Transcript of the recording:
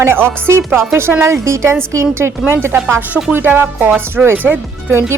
মানে Oxy professional detan skin treatment, যেটা 520 টাকা কস্ট রয়েছে, 20।